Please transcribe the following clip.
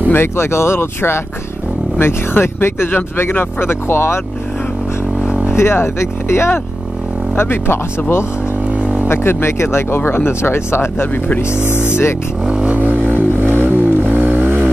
Make like a little track. Make the jumps big enough for the quad. Yeah, I think, yeah, that'd be possible. I could make it like over on this right side. That'd be pretty sick.